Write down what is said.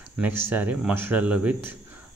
Next sari mustard yellow with